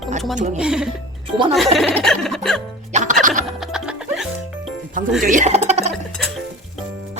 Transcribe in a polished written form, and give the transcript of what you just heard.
너무 조만해. 조용히 해. 조만하다. 야. 방송주의.